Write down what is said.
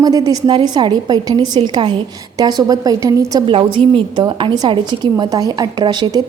मध्ये दिसणारी साडी पैठणी सिल्क आहे. त्यासोबत पैठणीचं ब्लाऊजही मिळतं आणि साडीची किंमत आहे 1800 ते.